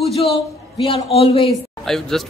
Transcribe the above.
Pujo, we are always. I just